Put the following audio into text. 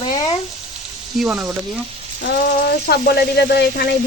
কি বানাবো ওটা দিয়ে? ও সব বলে দিলে তো এখানে।